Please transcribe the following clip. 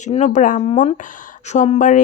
জন্য ব্রাহ্মণ সোমবারে।